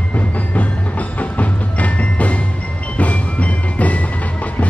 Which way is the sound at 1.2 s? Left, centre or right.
Left.